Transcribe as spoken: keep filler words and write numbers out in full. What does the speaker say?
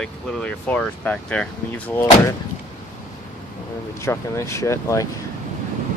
Like literally a forest back there, leaves all over it. I'm gonna be chucking this shit like.